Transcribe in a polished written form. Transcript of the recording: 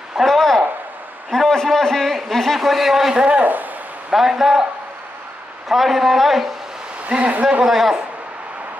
これは広島市西区においても何ら変わりのない事実でございます。